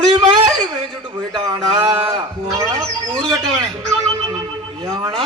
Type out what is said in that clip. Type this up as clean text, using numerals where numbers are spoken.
மாதிரி மேய்ஞ்சுட்டு போயிட்டான்டா. போடா கூறு கட்டவனே, எவனா.